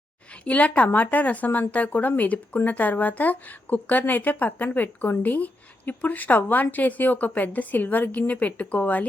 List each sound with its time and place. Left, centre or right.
0.4 s a woman's voice: left